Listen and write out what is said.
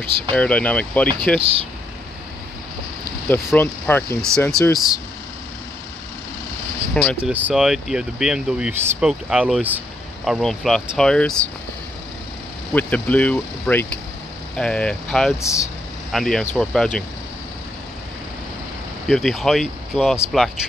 Aerodynamic body kit, the front parking sensors. Come around to the side, you have the BMW spoked alloys on run flat tires with the blue brake pads and the M Sport badging. You have the high gloss black.